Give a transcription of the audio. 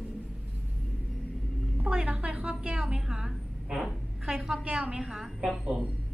ปกติเราเคยครอบแก้วไหมคะ ฮะ เคยครอบแก้วไหมคะ ครับผม